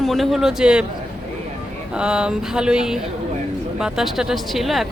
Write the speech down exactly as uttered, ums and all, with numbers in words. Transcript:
মনে হলো যে ভালোই বাতাস টাতাস ছিল।